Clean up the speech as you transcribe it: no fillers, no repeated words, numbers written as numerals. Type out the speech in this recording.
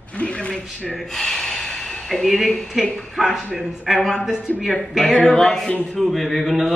I need to make sure. I need to take precautions. I want this to be a fair But you're lost race. in two, baby. You're gonna